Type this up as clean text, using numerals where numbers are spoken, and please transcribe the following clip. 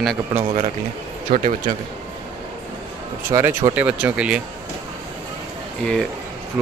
कपड़ों वगैरह के लिए, छोटे बच्चों के, सारे छोटे बच्चों के लिए ये।